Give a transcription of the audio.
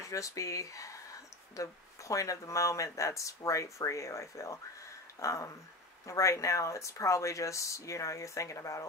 Just be the point of the moment that's right for you, I feel. Right now, it's probably just, you know, you're thinking about it.